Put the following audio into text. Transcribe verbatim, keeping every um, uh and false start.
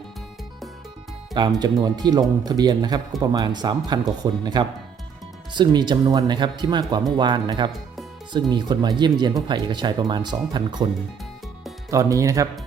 ตามจำนวนที่ลงทะเบียนนะครับก็ประมาณ สามพัน กว่าคนนะครับ ซึ่งมีจำนวนนะครับที่มากกว่าเมื่อวานนะครับ ซึ่งมีคนมาเยี่ยมเยียนพระพายเอกชัยประมาณ สองพัน คน ตอนนี้นะครับ